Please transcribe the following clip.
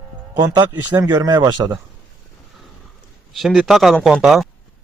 Kontak işlem görmeye başladı. Şimdi takalım kontağı.